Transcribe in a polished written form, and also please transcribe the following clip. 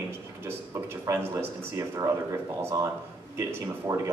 You can just look at your friends list and see if there are other Grifballs on, get a team of 4 together.